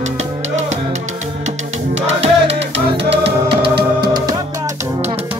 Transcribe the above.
Yo wè mwen san délivrans yo.